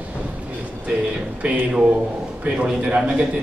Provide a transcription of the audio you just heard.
Pero literalmente.